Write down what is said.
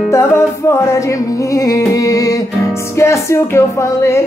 Tava fora de mim, esquece o que eu falei.